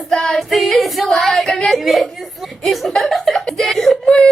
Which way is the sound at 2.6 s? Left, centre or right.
Centre.